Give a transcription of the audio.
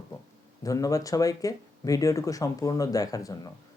ধন্যবাদ সবাইকে ভিডিওটুকু সম্পূর্ণ দেখার জন্য।